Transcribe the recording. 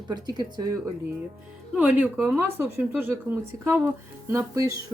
Тепер тільки цією олією. Ну, оливкове масло, в общем, теж кому цікаво, напишу.